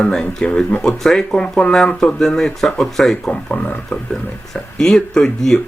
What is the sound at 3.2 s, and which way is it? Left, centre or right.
Speech, centre.